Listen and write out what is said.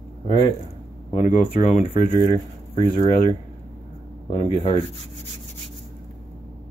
Alright, I'm gonna go through them in the refrigerator, freezer rather. Let them get hard.